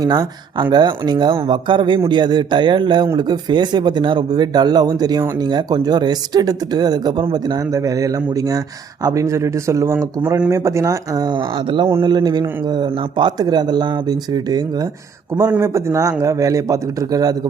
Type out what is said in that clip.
அங்கே நீங்கள் உக்காரவே முடியாது, டயர்டில் உங்களுக்கு ஃபேஸே பார்த்தீங்கன்னா ரொம்பவே டல்லாகவும் தெரியும். நீங்கள் கொஞ்சம் ரெஸ்ட் எடுத்துகிட்டு அதுக்கப்புறம் பார்த்தீங்கன்னா இந்த வேலையெல்லாம் முடிங்க அப்படின்னு சொல்லிட்டு சொல்லுவாங்க. குமரனுமே பார்த்தீங்கன்னா அதெல்லாம் ஒன்றும் இல்லை நிவின், உங்கள் நான் பார்த்துக்கிறேன் அதெல்லாம் அப்படின்னு சொல்லிட்டு இங்கே குமரனுமே பார்த்தீங்கன்னா அங்கே வேலையை பார்த்துக்கிட்டு இருக்காரு. அதுக்கு.